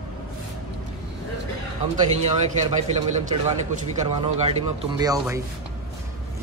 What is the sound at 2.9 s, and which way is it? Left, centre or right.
A man's voice, centre.